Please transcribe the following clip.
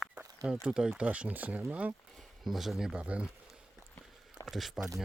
A tutaj też nic nie ma. Może niebawem ktoś wpadnie.